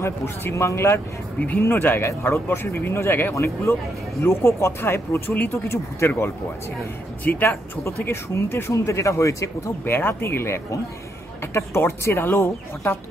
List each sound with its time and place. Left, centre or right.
0.0 s speech: left
1.6 s speech: left
5.7 s speech: left
7.2 s speech: left
8.0 s speech: left
8.7 s speech: left
9.8 s speech: left